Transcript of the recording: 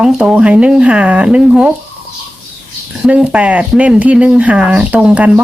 องโตให้ 15 16 18 เน้นที่ 15 ตรงกันบ่